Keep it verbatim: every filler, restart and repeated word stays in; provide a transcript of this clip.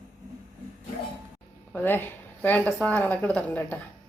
അതെ, വേണ്ട സാധനങ്ങളൊക്കെ എടുത്തിട്ടുണ്ട് കേട്ടോ.